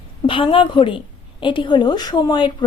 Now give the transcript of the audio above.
ভাঙা ঘড়ি, এটি হলো সময়ের।